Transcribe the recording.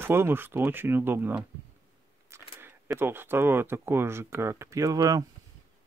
Формы, что очень удобно. Это вот второе такое же, как первое.